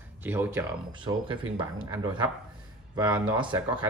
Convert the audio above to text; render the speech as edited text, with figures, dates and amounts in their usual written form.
Chỉ hỗ trợ một số cái phiên bản Android thấp và nó sẽ có khả